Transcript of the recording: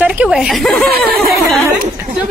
कर क्यों गए?